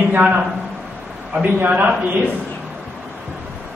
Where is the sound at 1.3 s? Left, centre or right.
Right.